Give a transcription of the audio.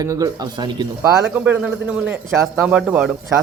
ചടങ്ങുകൾ അവസാനിക്കുന്നു. പാലക്കൊമ്പ് എഴുന്നള്ളത്തിന് മുന്നേ ശാസ്താംപാട്ട് പാടും.